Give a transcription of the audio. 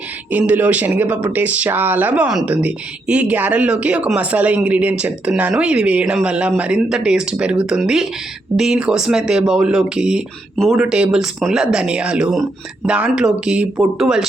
ఇందులో శనగపప్పు టేస్ట్ చాలా బాగుంటుంది. ఈ గ్యారెల్లోకి ఒక మసాలా ఇంగ్రీడియంట్ చెప్తున్నాను. ఇది వేయడం వల్ల మరింత టేస్ట్ పెరుగుతుంది. దీనికోసమైతే బౌల్లోకి 3 టేబుల్ స్పూన్ల ధనియాలు, దాంట్లోకి పొట్టు.